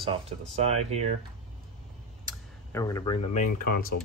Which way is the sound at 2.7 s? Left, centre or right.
Centre.